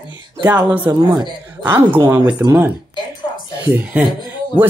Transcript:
a month. I'm going with the money. What's